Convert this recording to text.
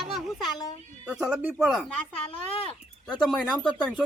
શું ચાલે? તો સલબી પડે. ના ચાલે. તો મહિનામાં તો 300.